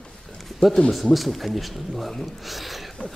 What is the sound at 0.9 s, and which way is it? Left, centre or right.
A man's voice, centre.